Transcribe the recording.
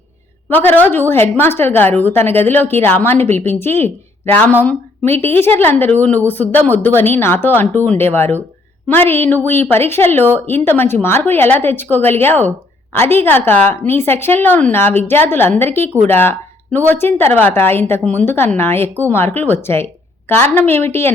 ఒకరోజు head master గారు తన గదిలోకి రామాన్ని పిలిపించి, రామం, మీ టీచర్లందరూ నువ్వు శుద్ధ మొద్దువని నాతో అంటూ ఉండేవారు. మరి నువ్వు ఈ పరీక్షల్లో ఇంత మంచి మార్కులు ఎలా తెచ్చుకోగలిగావు? అదీగాక నీ సెక్షన్లో ఉన్న విద్యార్థులందరికీ కూడా నువ్వు వచ్చిన తర్వాత ఇంతకు ముందు కన్నా ఎక్కువ మార్కులు వచ్చాయి. కారణం ఏమిటి? అని.